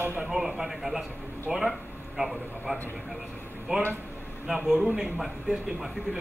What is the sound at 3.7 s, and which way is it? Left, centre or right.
Speech, right.